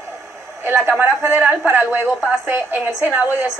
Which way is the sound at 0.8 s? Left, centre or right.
Right.